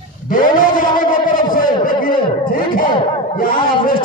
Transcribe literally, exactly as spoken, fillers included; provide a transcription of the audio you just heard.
दोनों जाने की तरफ से देखिए, ठीक है, यहाँ।